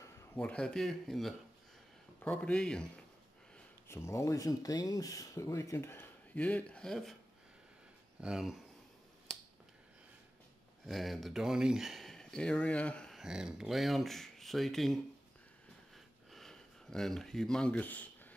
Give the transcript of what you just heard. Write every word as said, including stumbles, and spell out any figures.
what have you in the property, and some lollies and things that we can yeah, have. Um, and the dining area and lounge seating and humongous.